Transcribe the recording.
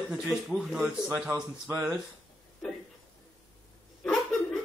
Natürlich Buchholz 2012.